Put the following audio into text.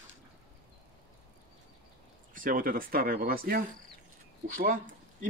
Вся вот эта старая волосня ушла. И